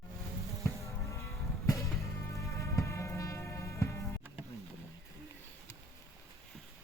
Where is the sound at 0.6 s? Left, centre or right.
Left.